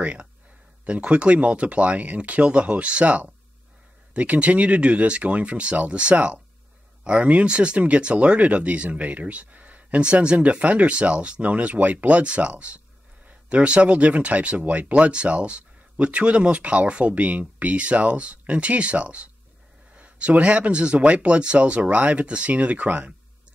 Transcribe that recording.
Then quickly multiply and kill the host cell. They continue to do this going from cell to cell. Our immune system gets alerted of these invaders and sends in defender cells known as white blood cells. There are several different types of white blood cells, with two of the most powerful being B cells and T cells. So what happens is the white blood cells arrive at the scene of the crime.